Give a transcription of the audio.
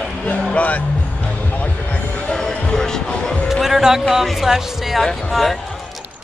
But I like your magazine better than Push and all of it. Twitter.com/stayoccupied.